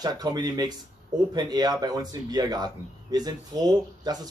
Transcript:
Comedy Mix Open Air bei uns im Biergarten. Wir sind froh, dass es